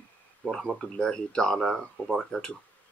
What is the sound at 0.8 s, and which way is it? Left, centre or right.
Speech, centre.